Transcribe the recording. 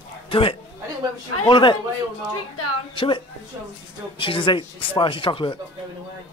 Do it. All of it. Drink down. Chew it. She just ate spicy chocolate.